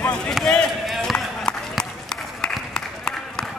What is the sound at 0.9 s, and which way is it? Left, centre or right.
Run, centre.